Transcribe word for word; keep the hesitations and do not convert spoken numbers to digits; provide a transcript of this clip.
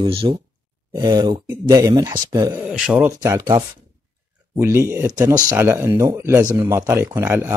وزو، دائما حسب الشروط تاع الكاف، واللي تنص على أنه لازم المطار يكون على.